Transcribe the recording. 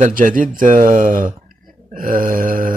الجديد.